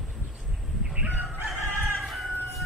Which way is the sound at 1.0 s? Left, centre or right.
Right.